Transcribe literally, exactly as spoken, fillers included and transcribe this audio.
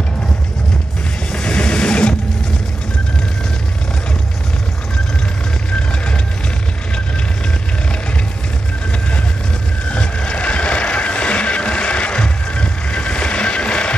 (no speech)